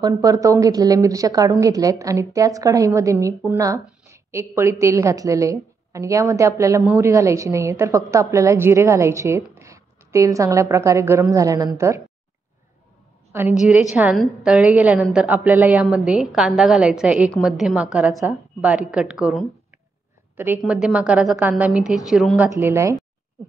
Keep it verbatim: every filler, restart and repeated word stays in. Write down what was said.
आपण परतवून घेतलेल्या मिरच्या काढून घेतल्या आहेत आणि त्याच कढाईमध्ये मी पुन्हा एक पळी तेल घातलेलं आहे आणि यामध्ये आपल्याला मोहरी घालायची नाही आहे, तर फक्त आपल्याला जिरे घालायचे आहेत. तेल चांगल्या प्रकारे गरम झाल्यानंतर आणि जिरे छान तळले गेल्यानंतर आपल्याला यामध्ये कांदा घालायचा आहे, एक मध्यम आकाराचा बारीक कट करून. तर एक मध्यम आकाराचा कांदा मी इथे चिरून घातलेला आहे.